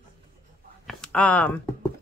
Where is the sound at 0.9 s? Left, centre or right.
Centre.